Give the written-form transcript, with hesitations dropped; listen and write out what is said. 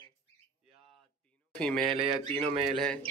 या तीनों फीमेल है या तीनों मेल है।